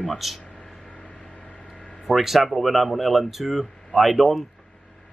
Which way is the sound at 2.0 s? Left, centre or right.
Centre.